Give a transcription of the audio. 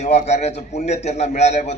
सेवा करण्याचं पुण्य त्यांना मिळाल्याबद्दल.